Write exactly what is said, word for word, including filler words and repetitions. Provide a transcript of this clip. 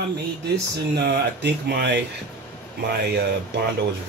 I made this, and uh, I think my my uh, Bondo is